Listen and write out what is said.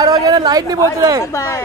Light नहीं पहुंच रहे।